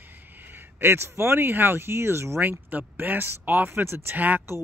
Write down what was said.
It's funny how he is ranked the best offensive tackle